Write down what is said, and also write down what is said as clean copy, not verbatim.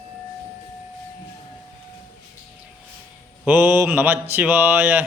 ஓம் நமச்சிவாய.